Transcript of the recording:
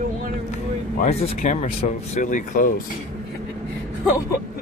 Why is this camera so silly close?